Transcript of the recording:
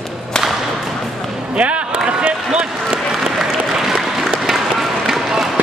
Yeah, that's it. Come on.